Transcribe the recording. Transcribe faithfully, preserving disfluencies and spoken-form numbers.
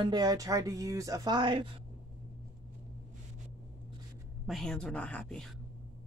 One day I tried to use a five. My hands were not happy.